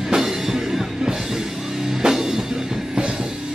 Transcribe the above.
(no speech)